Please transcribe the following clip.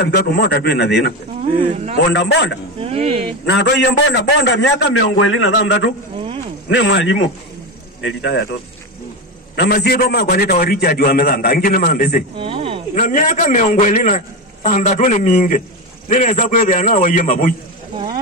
Twavika tũmota twĩ na thĩna. Bonda bonda. Natwaie bonda bonda myaka 26. Nĩ mwalimũ. Nĩlitaya to. Na masyĩtwa makwa nĩtawa Richard wa Mĩthanga, angĩ nĩmambĩsĩ. Na myaka 26 nĩ mingĩ. Nĩnesa kwĩthĩa nawaie mavũi.